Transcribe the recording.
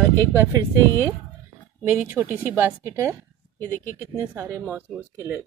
एक बार फिर से ये मेरी छोटी सी बास्केट है, ये देखिए कितने सारे मॉस रोज़ खिले।